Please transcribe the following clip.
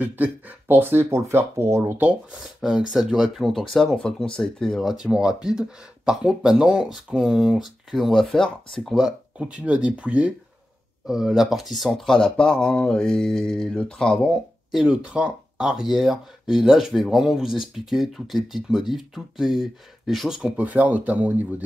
J'étais pensé pour le faire pour longtemps, que ça durait plus longtemps que ça, mais enfin, compte, ça a été relativement rapide. Par contre, maintenant, ce qu'on va faire, c'est qu'on va continuer à dépouiller la partie centrale à part, hein, et le train avant et le train arrière. Et là, je vais vraiment vous expliquer toutes les petites modifs, toutes les choses qu'on peut faire, notamment au niveau des